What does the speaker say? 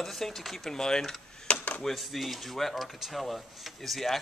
Another thing to keep in mind with the Duette Architella is the